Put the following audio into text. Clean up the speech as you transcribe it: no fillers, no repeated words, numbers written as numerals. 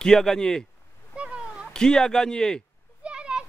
Qui a gagné? Qui a gagné?